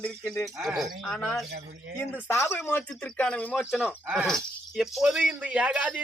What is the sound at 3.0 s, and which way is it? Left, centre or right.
Speech, centre.